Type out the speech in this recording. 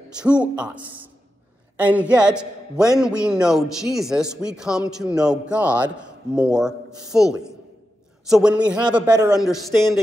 To us. And yet, when we know Jesus, we come to know God more fully. So when we have a better understanding